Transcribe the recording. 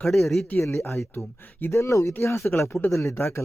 ಕಡೆಯ ರೀತಿಯಲ್ಲಿ ಆಯಿತು. ಇದೆಲ್ಲವೂ ಇತಿಹಾಸಗಳ ಪುಟದಲ್ಲಿ ದಾಖಲಾಗಿದೆ.